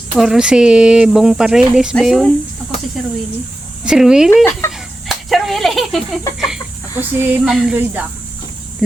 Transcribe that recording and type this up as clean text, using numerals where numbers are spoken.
Or si Bong Paredes ba yun? Ako si Sir Willie. Sir Willie? Sir Willie! Ako si Ma'am Loida.